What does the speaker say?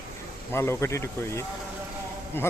మళ్ళీ ఒకటింటికి పోయి.